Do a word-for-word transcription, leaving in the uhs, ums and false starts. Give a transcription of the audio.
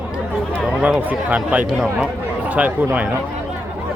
สองร้อยหกสิบผ่านไปพี่น้องเนาะใช่คู่หน่อยเนาะ